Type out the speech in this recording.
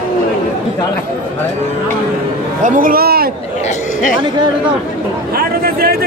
ও মুকুল ভাই, পানি খেয়ে দাও।